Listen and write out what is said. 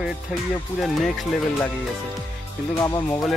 এর থেকে পুরো নেক্সট লেভেল লাগিয়ে আছে, কিন্তু আমার মোবাইলের।